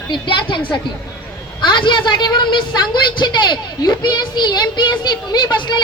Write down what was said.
विद्यार्थ्यांसाठी. आज या जागेवरून मी सांगू इच्छिते, UPSC, MPSC तुम्ही बसलेले.